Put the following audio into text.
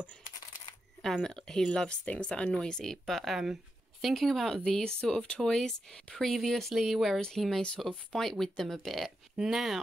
He loves things that are noisy, but thinking about these sort of toys previously, whereas he may sort of fight with them a bit, now.